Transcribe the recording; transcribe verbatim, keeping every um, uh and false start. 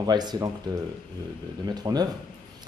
On va essayer donc de, de, de mettre en œuvre.